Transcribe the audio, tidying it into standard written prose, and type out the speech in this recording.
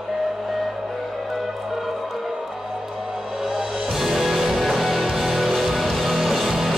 (no speech)